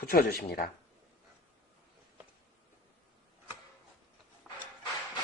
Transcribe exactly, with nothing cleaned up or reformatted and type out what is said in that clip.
붙여주십니다.